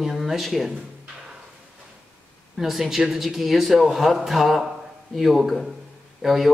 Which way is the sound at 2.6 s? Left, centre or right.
Centre.